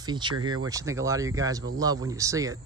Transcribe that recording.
Feature here, which I think a lot of you guys will love when you see it.